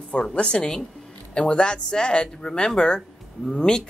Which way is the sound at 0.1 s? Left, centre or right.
Centre.